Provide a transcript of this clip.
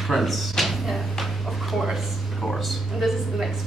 Prince. Yeah, of course. Of course. And this is the next.